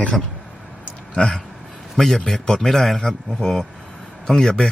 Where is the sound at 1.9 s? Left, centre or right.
Centre.